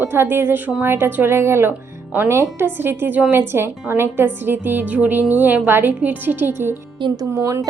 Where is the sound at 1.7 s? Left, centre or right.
Right.